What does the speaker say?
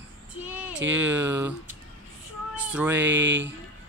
2, 3.